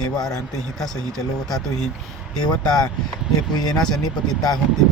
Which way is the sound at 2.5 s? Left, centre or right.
Left.